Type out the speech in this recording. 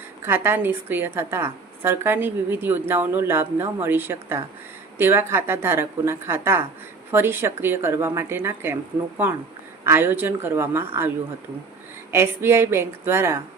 ખાતા નિષ્ક્રિય થતાં સરકારની વિવિધ યોજનાઓનો લાભ ન મળી શકતા તેવા ખાતા ધારકોના ખાતા ફરી સક્રિય કરવા માટેના કેમ્પનું પણ આયોજન કરવામાં આવ્યું હતું. એસબીઆઈ બેંક દ્વારા.